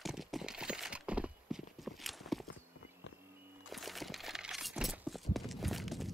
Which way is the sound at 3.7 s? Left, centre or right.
Centre.